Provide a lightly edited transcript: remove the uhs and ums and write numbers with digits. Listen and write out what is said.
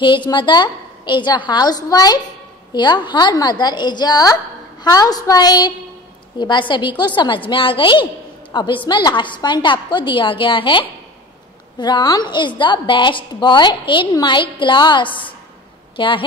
His mother is a housewife या her mother is a housewife. ये बात सभी को समझ में आ गई। अब इसमें लास्ट पॉइंट आपको दिया गया है, Ram is the best boy in my class. क्या है?